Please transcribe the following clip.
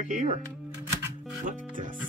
Here. Look at this.